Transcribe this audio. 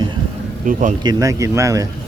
ดูของกินน่ากินมากเลย